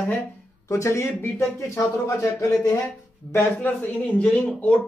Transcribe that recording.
है। तो चलिए बीटेक के छात्रों का चेक कर लेते हैं। Bachelors in engineering और।